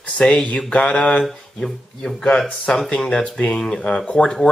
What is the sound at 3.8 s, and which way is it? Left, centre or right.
Speech, left.